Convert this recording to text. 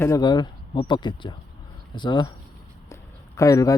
세력을 못 받겠죠. 그래서 가위를.